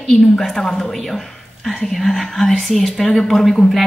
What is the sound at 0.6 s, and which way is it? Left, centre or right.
Speech, centre.